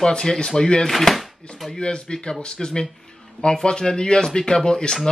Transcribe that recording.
Part here is for USB. It's for USB cable, excuse me. Unfortunately, USB cable is